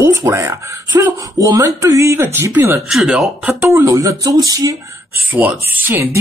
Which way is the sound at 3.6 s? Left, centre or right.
Right.